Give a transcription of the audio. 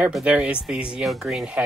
But there is the Zeo Green head.